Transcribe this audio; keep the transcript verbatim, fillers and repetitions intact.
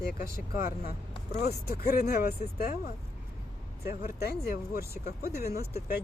Яка шикарна, просто коренева система. Це гортензія в горщиках по дев'яносто п'ять.